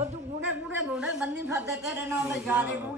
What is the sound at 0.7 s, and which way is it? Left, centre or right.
A woman's voice, centre.